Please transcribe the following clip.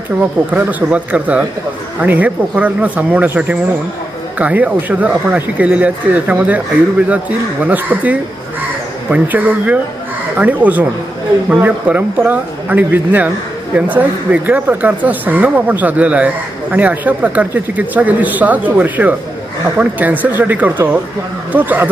किंवा पोखरायला सुरुवात करतात आणि हे पोखरांना थांबवण्यासाठी म्हणून काही औषधं आपण अशी केलेली आहेत की ज्याच्यामध्ये आयुर्वेदातील वनस्पती, पंचगव्य आणि ओझोन म्हणजे परंपरा आणि विज्ञान यांचा एक वेगळ्या प्रकारचा संगम आपण साधलेला आहे. आणि अशा प्रकारची चिकित्सा गेली 7 वर्ष आपण कॅन्सरसाठी करतो आहोत. तोच.